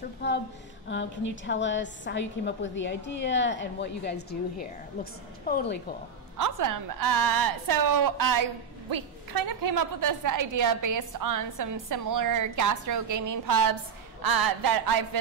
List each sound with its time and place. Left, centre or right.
0.2 s a woman's voice: left
6.3 s a woman's voice: right